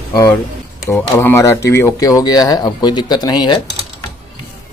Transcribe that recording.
और तो अब हमारा टीवी ओके हो गया है, अब कोई दिक्कत नहीं है।